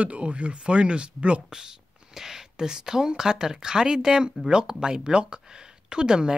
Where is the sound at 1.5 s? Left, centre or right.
Centre.